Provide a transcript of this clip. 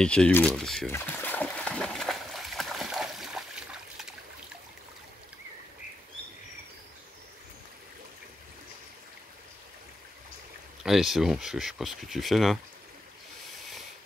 Les cailloux, hein, parce que... Allez, c'est bon, parce que je sais pas ce que tu fais là.